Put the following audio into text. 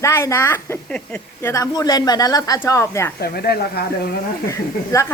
ได้นะ อย่าทำพูดเล่นแบบนั้นแล้วถ้าชอบเนี่ย แต่ไม่ได้ราคาเดิมแล้วนะ ราคา